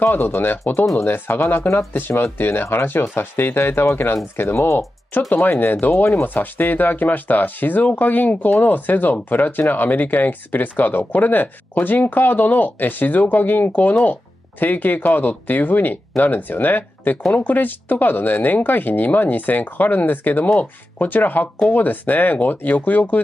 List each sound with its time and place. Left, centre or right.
0.2 s speech: left